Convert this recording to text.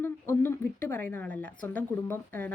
ഒന്നും വിട്ടു പറയുന്ന ആളല്ല. സ്വന്തം കുടുംബം.